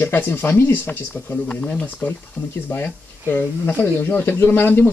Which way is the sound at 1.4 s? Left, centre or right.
Centre.